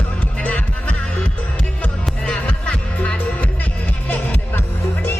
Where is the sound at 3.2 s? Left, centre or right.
Left.